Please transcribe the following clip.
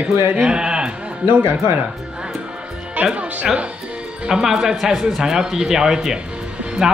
开啊，你拢仝款啦。阿嬷在菜市场要低调一点。